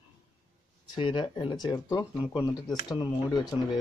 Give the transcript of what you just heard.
ചീര ഇല ചേർത്തു. നമുക്ക് വന്നിട്ട് ജസ്റ്റ് ഒന്ന് മൂടി വെച്ചൊന്ന്.